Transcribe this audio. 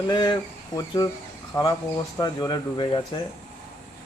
আসলে প্রচুর খারাপ অবস্থা, জলে ডুবে গেছে।